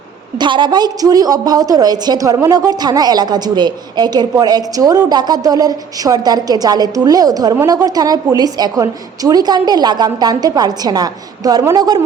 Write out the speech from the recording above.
ধারাবাহিক চুরি অব্যাহত রয়েছে ধর্মনগর থানা এলাকা জুড়ে। একের পর এক চোর ও ডাকাত দলের সর্দারকে জালে তুললেও ধর্মনগর থানার পুলিশ এখন চুরিকাণ্ডে লাগাম টানতে পারছে না। ধর্মনগর।